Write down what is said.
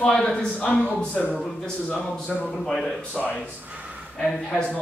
Phi that is unobservable. This is unobservable by the psi's, and it has no